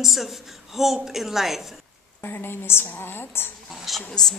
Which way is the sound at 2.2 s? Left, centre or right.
Left.